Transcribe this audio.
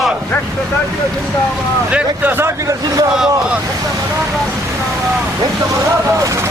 രക്തസാക്ഷികൾ സിന്ദാബാദ്. രക്തസാക്ഷികൾ സിന്ദാബാദ്.